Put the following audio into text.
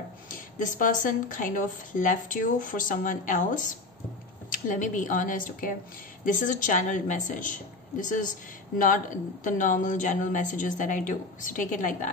This person kind of left you for someone else. Let me be honest, okay? This is a channeled message. This is not the normal general messages that I do. So take it like that.